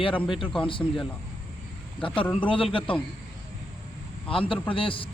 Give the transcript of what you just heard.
BR Ambedkar Konaseema జిల్లా గత 2 రోజుల క్రితం ఆంధ్రప్రదేశ్.